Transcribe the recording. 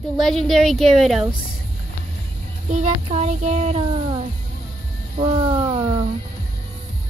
The legendary Gyarados. You just caught a Gyarados. Whoa.